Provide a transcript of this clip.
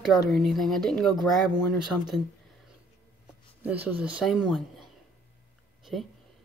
Yard or anything. I didn't go grab one or something. This was the same one. See?